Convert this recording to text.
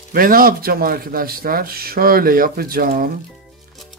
Ve ne yapacağım arkadaşlar? Şöyle yapacağım.